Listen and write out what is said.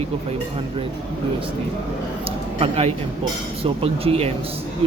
Ko 500 USD. Pag IM po. So pag GMs,